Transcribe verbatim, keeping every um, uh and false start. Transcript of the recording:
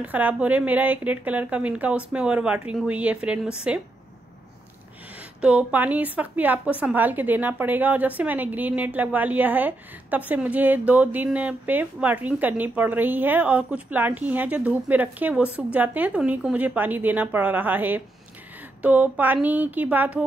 ख़राब हो रहे हैं। मेरा एक रेड कलर का विनका, उसमें ओवर वाटरिंग हुई है फ्रेंड मुझसे, तो पानी इस वक्त भी आपको संभाल के देना पड़ेगा। और जब से मैंने ग्रीन नेट लगवा लिया है तब से मुझे दो दिन पे वाटरिंग करनी पड़ रही है। और कुछ प्लांट ही हैं जो धूप में रखे वो सूख जाते हैं, तो उन्हीं को मुझे पानी देना पड़ रहा है। तो पानी की बात हो।